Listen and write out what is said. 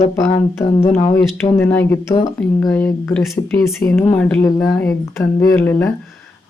ಅಪ್ಪ ಅಂತಂದು ನಾವು ಎಷ್ಟೊಂದು ದಿನ ಆಗಿತ್ತು ಹಿಂಗೆ ಎಗ್ ರೆಸಿಪೀಸ್ ಏನೂ ಮಾಡಿರಲಿಲ್ಲ, ಎಗ್ ತಂದೇ ಇರಲಿಲ್ಲ.